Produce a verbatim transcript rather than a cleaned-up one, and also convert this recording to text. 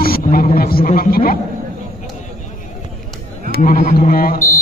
Sebagai kiper. Gol kedua.